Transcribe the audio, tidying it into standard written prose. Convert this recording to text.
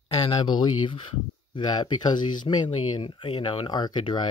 And I believe that because he's mainly in, you know, an Arcadrive